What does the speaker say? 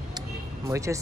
Mới chia.